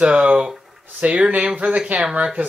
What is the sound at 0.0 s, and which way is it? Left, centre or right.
Speech, right.